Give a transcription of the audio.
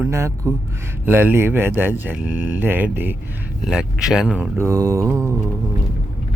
లలివెద జల్లెడి లక్షణుడు.